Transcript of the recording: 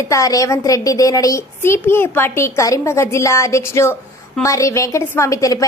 Revanth రెడ్డిదేనని CPI party Karimnagar జిల్లా అధ్యక్షుడు మర్రి వెంకటస్వామి తెలిపారు.